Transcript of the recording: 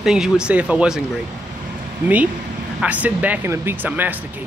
Things you would say if I wasn't great. Me, I sit back in the beats I masticate.